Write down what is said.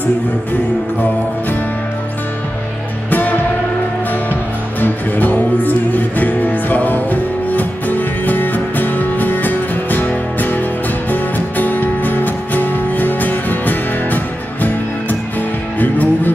In the King's Hall. You can always hear the King's Hall. You know the